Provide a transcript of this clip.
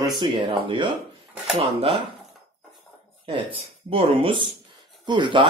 Borusu yer alıyor. Şu anda evet, borumuz burada.